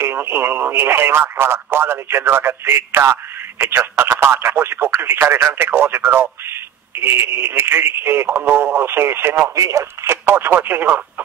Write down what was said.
In linea di massima la squadra, leggendo la Gazzetta, è già stata fatta. Poi si può criticare tante cose, però le critiche quando se porti qualsiasi cosa.